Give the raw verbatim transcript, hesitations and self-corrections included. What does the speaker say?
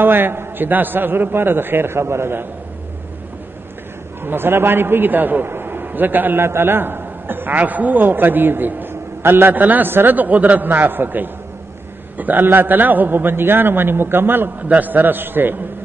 وایه چې دا ستاسو لپاره د خیر خبره ده. مسله باندې پوهیږي تاسو، ځکه الله تعالی عفو او قدیر دی. الله تعالی سره د قدرت نه عفو کوي. ته الله تعالی خو په بندګانو باندې مکمل دسترس شته.